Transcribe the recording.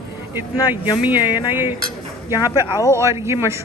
इतना यमी है ये ना, ये यहाँ पे आओ और ये मशरूम।